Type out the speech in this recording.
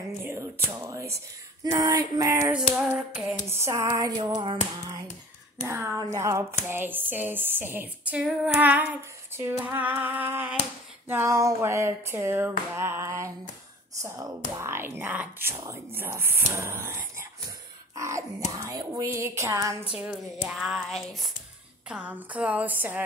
New toys. Nightmares lurk inside your mind. Now no place is safe to hide, to hide. Nowhere to run. So why not join the fun? At night we come to life. Come closer.